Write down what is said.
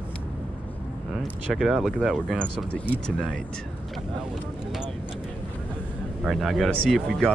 All right, check it out. Look at that. We're gonna have something to eat tonight. All right, now I gotta see if we got